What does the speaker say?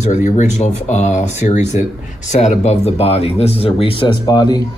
Are the original series that sat above the body. This is a recessed body.